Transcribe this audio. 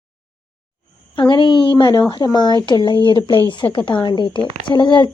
അങ്ങനെ ഈ മനോഹരമായിട്ടുള്ള ഈ ഒരു പ്ലേസൊക്കെ താണ്ടിയിട്ട് ചില സ്ഥലത്ത്.